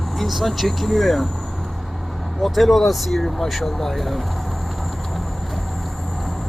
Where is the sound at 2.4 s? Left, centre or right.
Centre.